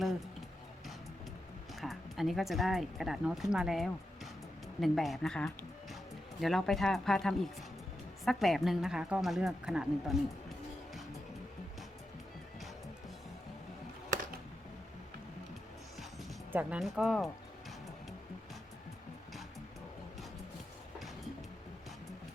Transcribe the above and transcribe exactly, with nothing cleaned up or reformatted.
เลิก ค่ะ อันนี้ก็จะได้กระดาษโน้ตขึ้นมาแล้ว หนึ่งแบบนะคะ เดี๋ยวเราไปพาทำอีก สักแบบหนึ่งนะคะ ก็มาเลือกขนาดหนึ่งต่อหนึ่ง จากนั้นก็